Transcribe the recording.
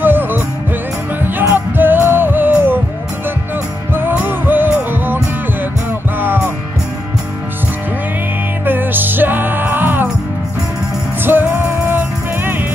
Scream and shout, turn me.